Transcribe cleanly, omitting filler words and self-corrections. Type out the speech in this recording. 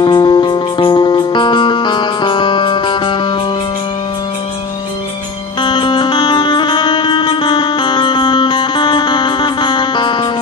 (no speech)